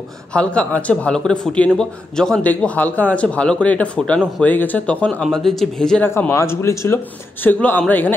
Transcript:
হালকা আঁচে ভালো করে ফুটিয়ে নেব। যখন দেখব হালকা আঁচে ভালো করে এটা ফোটানো হয়ে গেছে, তখন আমাদের যে ভেজে রাখা মাছগুলি ছিল সেগুলো আমরা এখানে